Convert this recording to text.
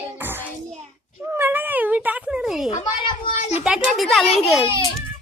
मला काय, मी टाकणार आहे, मी त्याच्यासाठी चालू इथं.